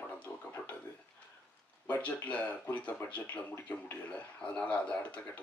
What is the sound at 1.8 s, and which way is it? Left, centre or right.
A man's voice, centre.